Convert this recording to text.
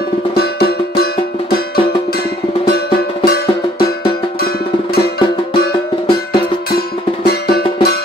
(no speech)